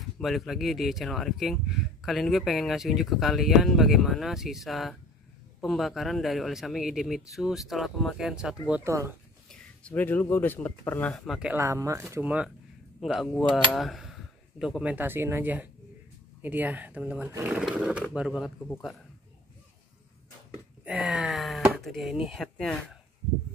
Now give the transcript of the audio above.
Balik lagi di channel Arif King. Kali ini gue pengen ngasih unjuk ke kalian bagaimana sisa pembakaran dari oli samping Idemitsu setelah pemakaian satu botol. Sebenarnya dulu gue udah sempet pernah pakai lama, cuma nggak gue dokumentasiin aja. Ini dia teman-teman, baru banget gue buka. Itu dia, ini headnya.